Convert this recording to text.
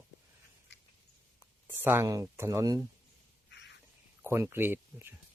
สร้างถนน คอนกรีต